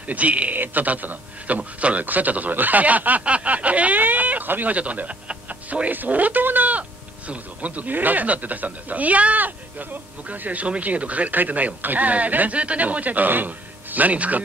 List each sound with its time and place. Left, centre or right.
0.0 s a man's voice: right